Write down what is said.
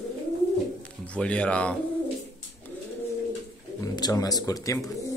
voliera în cel mai scurt timp.